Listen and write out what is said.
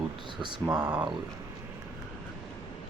Засмагали.